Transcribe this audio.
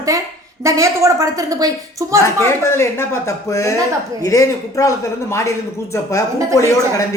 இந்த நேத்து கூட படுத்திருந்து போய் சும்மா நான் கேட்டதுல என்னப்பா தப்பு? என்ன தப்பு? இதே நீ குற்றாலத்துல இருந்து மாடியில இருந்து குதிச்சப்ப குறுக்கோழியோட கிடந்தி.